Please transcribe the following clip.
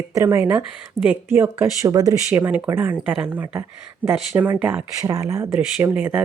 పవిత్రమైన వ్యక్తి యొక్క శుభ దృశ్యం అని కూడా అంటారనమాట. దర్శనం అంటే అక్షరాల దృశ్యం లేదా.